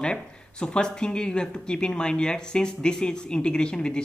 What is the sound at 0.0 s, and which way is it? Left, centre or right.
Speech, centre.